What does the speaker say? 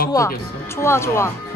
좋아. 좋아, 좋아.